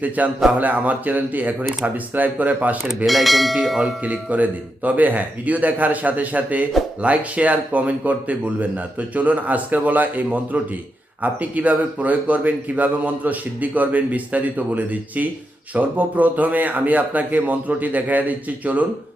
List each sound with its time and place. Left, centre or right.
0.2 s a man's voice: right
3.1 s speech: centre
4.0 s a man's voice: right